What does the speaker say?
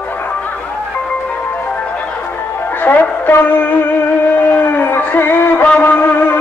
Satyam Shivam.